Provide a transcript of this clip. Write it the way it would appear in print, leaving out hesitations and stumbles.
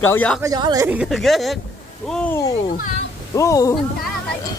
Cậu gió có gió liền ghê.